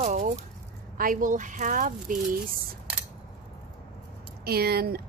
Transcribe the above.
So I will have these in